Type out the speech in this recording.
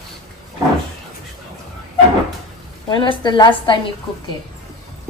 When was the last time you cooked it?